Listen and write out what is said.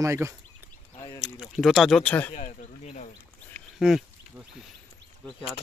Micro जोता जोत छ।